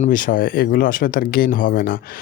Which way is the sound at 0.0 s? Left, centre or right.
Left.